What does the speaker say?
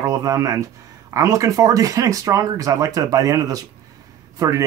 Of them, and I'm looking forward to getting stronger because I'd like to, by the end of this 30-day